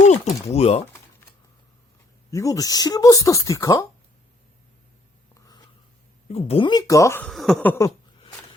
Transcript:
이거는 또 뭐야? 이것도 실버스타 스티커? 이거 뭡니까?